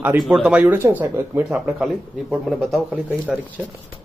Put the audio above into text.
આ રિપોર્ટ તમારી જોડે છે ને સાહેબ? એક મિનિટ, આપણે ખાલી રિપોર્ટ મને બતાવો ખાલી, કઈ તારીખ છે?